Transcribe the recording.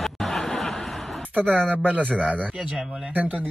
È stata una bella serata. Piacevole. Sento di